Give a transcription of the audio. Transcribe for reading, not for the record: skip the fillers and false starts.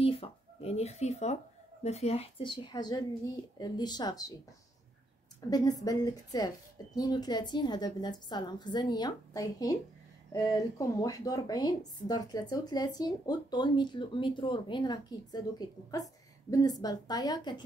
خفيفة، يعني خفيفة ما فيها حتى شي حاجة اللي chargée. بالنسبة للكتاف 32، هذا بنات بصاله مخزنيه طايحين. الكم 41، الصدر 33، والطول متر 40، راه كيتزاد وكيتنقص. بالنسبة للطايه.